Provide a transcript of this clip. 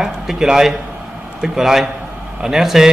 Kích vào đây, kích vào đây, ấn ESC.